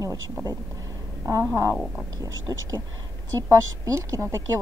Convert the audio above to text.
Не очень подойдут. Ага, о, какие штучки. Типа шпильки, но такие.